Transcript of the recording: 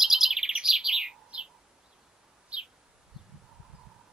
(no speech)